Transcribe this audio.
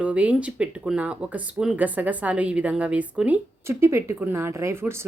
వేయించి పెట్టుకున్న ఒక స్పూన్ గసగసాలు ఈ విధంగా వేసుకుని చుట్టి పెట్టుకున్న డ్రై ఫ్రూట్స్.